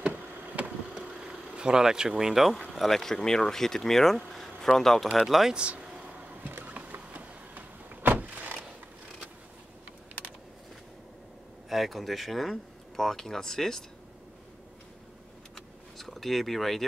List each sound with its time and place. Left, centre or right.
0.9 s vehicle: centre
1.5 s speech: centre
5.1 s speech: centre
5.5 s speech: right
6.4 s a sound: right
6.7 s power windows: right
11.7 s speech: centre
15.5 s vehicle: centre